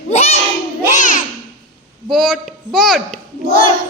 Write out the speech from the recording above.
Boat, boat.